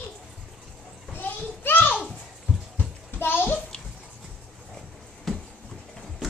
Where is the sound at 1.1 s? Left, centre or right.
Left.